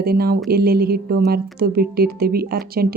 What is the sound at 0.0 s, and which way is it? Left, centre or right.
Speech, right.